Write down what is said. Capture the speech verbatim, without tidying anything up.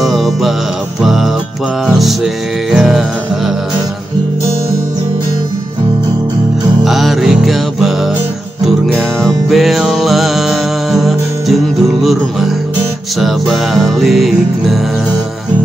Loba papaseaan ari ka batur ngabela jeung dulur mah sabalikna.